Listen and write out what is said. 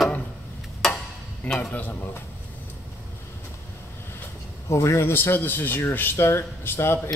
No, it doesn't move. Over here on this side, this is your start, stop,